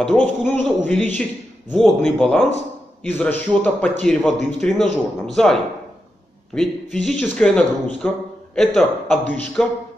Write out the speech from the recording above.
Подростку нужно увеличить водный баланс из расчета потерь воды в тренажерном зале. Ведь физическая нагрузка — это одышка.